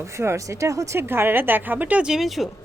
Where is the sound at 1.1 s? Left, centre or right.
Right.